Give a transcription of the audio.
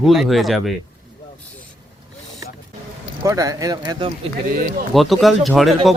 ভুল হয়ে যাবে। গতকাল ঝড়ের।